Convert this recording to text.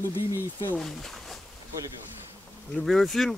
Любимый фильм. Любимый фильм?